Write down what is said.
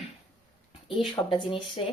এই সবটা জিনিসে।